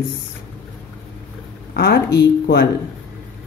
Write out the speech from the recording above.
Are equal.